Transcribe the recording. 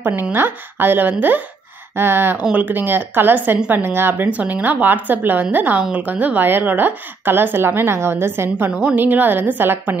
பண்ணிங்கன்னா அதில் வந்து உங்களுக்கு நீங்கள் கலர் சென்ட் பண்ணுங்கள் அப்படின்னு சொன்னீங்கன்னா வாட்ஸ்அப்பில் வந்து நான் உங்களுக்கு வந்து வயரோட கலர்ஸ் எல்லாமே நாங்கள் வந்து சென்ட் பண்ணுவோம். நீங்களும் அதில் வந்து செலக்ட் பண்ணி.